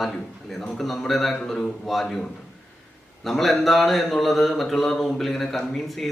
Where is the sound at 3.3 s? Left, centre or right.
Centre.